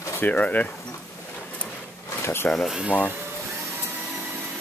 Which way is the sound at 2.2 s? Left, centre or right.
Left.